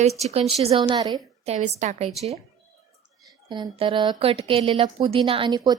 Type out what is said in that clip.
Chicken शिजवणार आहे त्यावेळेस टाकायची. त्यानंतर कट केलेला पुदिना आणि